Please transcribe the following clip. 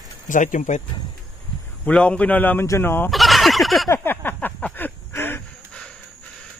Masakit yung puwet. Wala akong kinalaman dyan, oh.